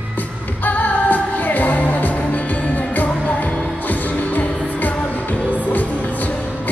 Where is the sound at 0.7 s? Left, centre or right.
Left.